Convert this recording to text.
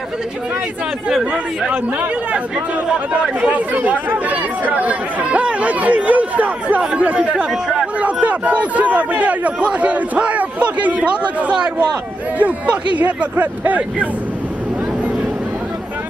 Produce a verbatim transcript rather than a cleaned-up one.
Signs that really are not. Hey, let's see you stop blocking pedestrian traffic. What about that bullshit over there? You're blocking the entire fucking public sidewalk. You fucking hypocrite pig.